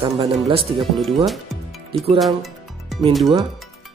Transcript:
Tambah 16, 32, dikurang min 2.